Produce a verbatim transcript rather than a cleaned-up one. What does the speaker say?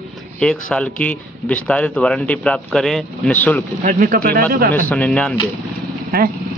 एक साल की विस्तारित वारंटी प्राप्त करें, निःशुल्क। कीमत उन्नीस सौ निन्यानवे। हैं।